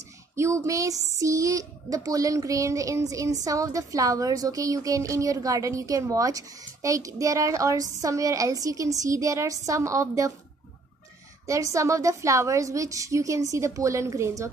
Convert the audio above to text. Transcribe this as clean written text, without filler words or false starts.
You may see the pollen grains in some of the flowers, okay? You can, in your garden, you can watch, like there are, or somewhere else you can see there are some of the flowers which you can see the pollen grains.